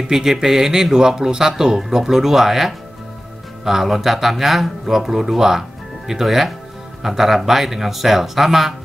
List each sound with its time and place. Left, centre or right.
0.1 s speech: centre